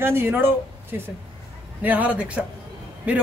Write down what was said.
గాంధీ ఈనాడో చేశాడు నిరాహార దీక్ష. మీరు.